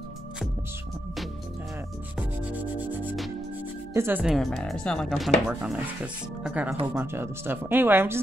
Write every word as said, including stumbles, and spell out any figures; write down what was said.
Just trying to get that. It doesn't even matter. It's not like I'm gonna work on this because I got a whole bunch of other stuff. Anyway, I'm just